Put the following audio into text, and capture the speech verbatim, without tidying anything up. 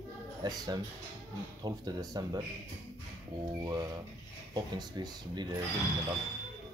S M tolfte december och förhoppningsvis så blir det guldmedalj.